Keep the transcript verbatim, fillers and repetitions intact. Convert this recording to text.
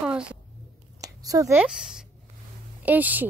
So this is she.